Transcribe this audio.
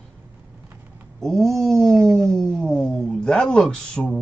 Ooh, that looks